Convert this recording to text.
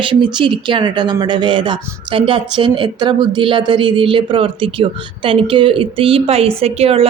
വിഷമിച്ചിരിക്കുകയാണ് കേട്ടോ നമ്മുടെ വേദ. തന്റെ അച്ഛൻ എത്ര ബുദ്ധിയില്ലാത്ത രീതിയിൽ പ്രവർത്തിക്കുമോ, തനിക്ക് ഈ പൈസയ്ക്കുള്ള.